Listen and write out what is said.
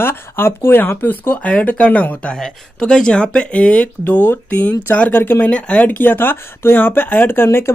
आपको यहाँ पे उसको ऐड करना होता है। तो गाइज यहाँ पे 1 2 3 4 करके मैंने ऐड किया था। तो यहाँ पे ऐड करने के